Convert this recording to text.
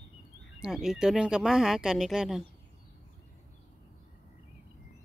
นั่นอีกตัวหนึ่งก็มาหากันอีกแล้วนั่น